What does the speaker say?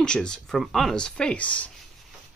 Inches from Anna's face.